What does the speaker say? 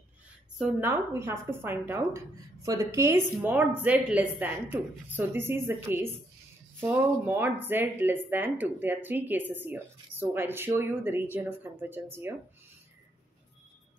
So now we have to find out for the case mod z less than 2. So this is the case for mod z less than 2. There are three cases here. So I'll show you the region of convergence here.